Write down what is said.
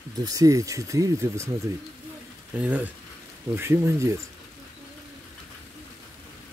Да все четыре, ты посмотри. Они вообще молодец.